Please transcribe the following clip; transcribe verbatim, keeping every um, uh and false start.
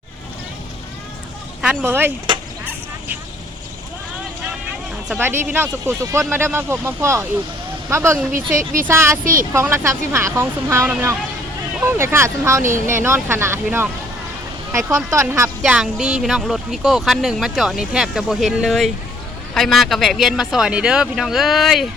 ทันบ่เฮ้ย อ่าสบายดีพี่น้องสุขุสุขคนมาเด้อมาพบมาพ่ออีก มาเบิ่งวีซวีซ่าอาชีพของรักสามสิบหาของซุมเฮาเนาะพี่น้อง โอ้แม่ค่ะซุมเฮานี่แน่นอนขนาดพี่น้อง ให้ความต้อนรับอย่างดีพี่น้องรถวิโก้คันหนึ่งมาจอดนี่แทบจะบ่เห็นเลย ไปมากับแวะเวียนมาซอยนี่เด้อพี่น้องเอ้ย